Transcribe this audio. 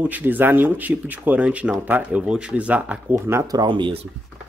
Utilizar nenhum tipo de corante não, tá? Eu vou utilizar a cor natural mesmo.